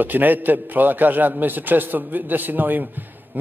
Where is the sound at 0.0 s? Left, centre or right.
Right.